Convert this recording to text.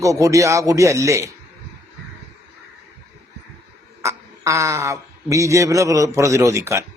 കൊടി ആ കൊടിയല്ലേ ആ BJPനെ പ്രതിരോധിക്കാൻ.